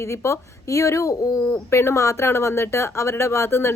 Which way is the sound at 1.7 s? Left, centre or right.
Left.